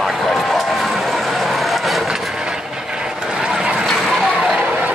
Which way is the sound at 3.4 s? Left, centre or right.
Centre.